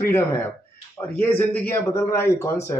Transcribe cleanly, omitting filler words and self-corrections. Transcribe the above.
Freedom है अब, और ये जिंदगियां बदल रहा है ये कॉन्सेप्ट।